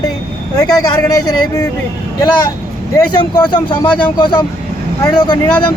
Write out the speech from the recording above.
ఏకైక organisation ABVP. ఇలా దేశం కోసం, సమాజం కోసం అనేది ఒక నినాదం.